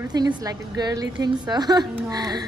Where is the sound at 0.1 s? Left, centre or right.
Centre.